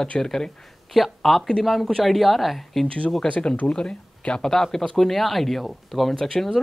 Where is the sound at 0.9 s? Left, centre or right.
Centre.